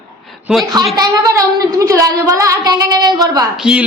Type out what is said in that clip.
তোমার খাওয়ার টাইম হবে আর অমনি তুমি চলে আসবে বলো, আর ক্যাং ক্যাং ক্যাং করবা। কি?